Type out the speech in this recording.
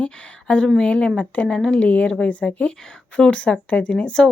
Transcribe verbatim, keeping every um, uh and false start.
ಅದ್ರ ಮೇಲೆ ಮತ್ತೆ ನಾನು ಲೇಯರ್ ವೈಸಾಗಿ ಫ್ರೂಟ್ಸ್ ಹಾಕ್ತಾಯಿದ್ದೀನಿ. ಸೊ.